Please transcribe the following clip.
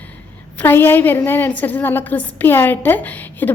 Fry ആയി വരുന്നതിനനുസരിച്ച് നല്ല crispy ആയിട്ട് ഇത്.